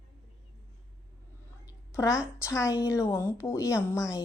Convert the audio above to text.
พระชัยหลวงปู่เอี่ยมใหม่